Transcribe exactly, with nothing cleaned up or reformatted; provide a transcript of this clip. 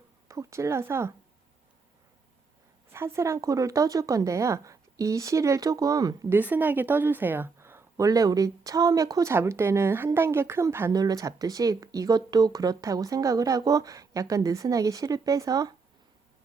푹 찔러서 사슬 한 코를 떠줄 건데요. 이 실을 조금 느슨하게 떠주세요. 원래 우리 처음에 코 잡을 때는 한 단계 큰 바늘로 잡듯이 이것도 그렇다고 생각을 하고 약간 느슨하게 실을 빼서.